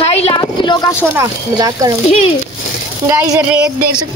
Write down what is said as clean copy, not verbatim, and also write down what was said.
2.5 lakh kilo का सोना, मजाक कर रहा हूँ। गाइस रेत देख सकते।